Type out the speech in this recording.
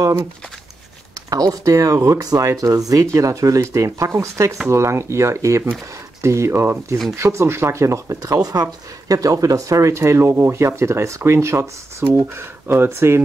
Auf der Rückseite seht ihr natürlich den Packungstext, solange ihr eben diesen Schutzumschlag hier noch mit drauf habt. Hier habt ihr auch wieder das Fairy Tail Logo. Hier habt ihr drei Screenshots zu 10.